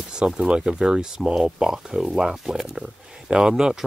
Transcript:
Something like a very small Bahco Laplander. Now, I'm not trying